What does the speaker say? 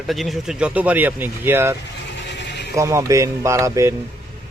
একটা জিনিস হচ্ছে, যতবারই আপনি গিয়ার কমাবেন বাড়াবেন,